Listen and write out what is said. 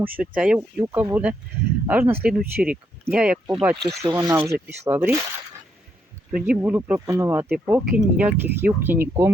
Що ця юка буде аж на слідуючий рік. Я як побачу, що вона вже пішла в ріст, тоді буду пропонувати. Поки ніяких юк я нікому.